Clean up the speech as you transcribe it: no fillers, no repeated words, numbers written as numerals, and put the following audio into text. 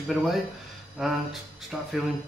A bit away and start feeling